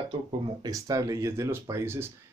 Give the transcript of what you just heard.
Como estable y es de los países